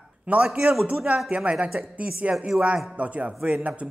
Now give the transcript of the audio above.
Nói kỹ hơn một chút nhá, thì em này đang chạy TCL UI, đó chính là V5.9.